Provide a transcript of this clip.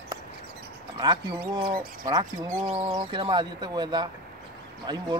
Marakiumwo kĩrĩa marathiĩte gwetha, maimwo.